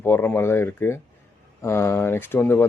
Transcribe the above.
போடுற மாதிரி தான் இருக்குது. நெக்ஸ்ட்டு வந்து.